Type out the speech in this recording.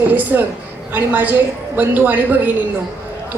Sir आणि माझे बंधू आणि भगिनींनो.